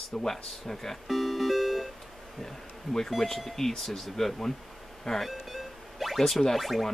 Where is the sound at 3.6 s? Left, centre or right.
Centre.